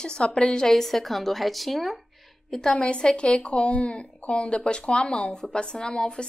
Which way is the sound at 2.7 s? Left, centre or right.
Left.